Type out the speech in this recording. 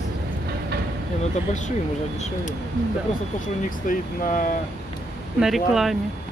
Не, ну это большие, можно дешевле. Да. Это просто то, что у них стоит на рекламе.